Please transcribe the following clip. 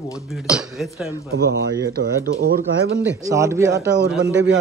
बहुत भीड़ चल रही है इस टाइम पर। अब हाँ ये तो है। तो और कहाँ है बंदे? साथ भी आता है और बंदे भी।